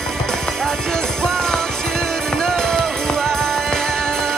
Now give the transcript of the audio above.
I just want you to know who I am.